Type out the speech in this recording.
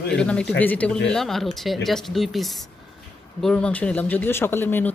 এই জন্য আমি একটু ভেজিটেবল নিলাম, আর হচ্ছে জাস্ট 2 পিস গরুর মাংস নিলাম। যদিও সকালের মেনু।